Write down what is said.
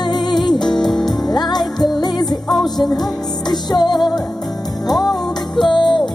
Like the lazy ocean hugs the shore, hold me close.